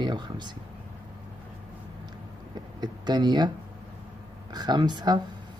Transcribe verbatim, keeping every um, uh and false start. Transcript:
وخمسين، التانية خمسة.